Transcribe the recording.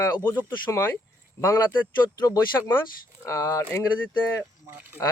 উপযুক্ত সময় বাংলাতে চৈত্র বৈশাখ মাস, আর ইংরেজিতে।